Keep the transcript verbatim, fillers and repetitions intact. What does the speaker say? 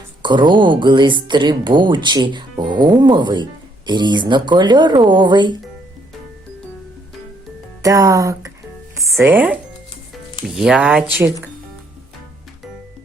Круглий, стрибучий, гумовий, різнокольоровий. Так, це м'ячик.